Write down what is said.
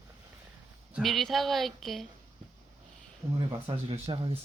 자. 미리 사과할게. 오늘의 마사지를 시작하겠습니다.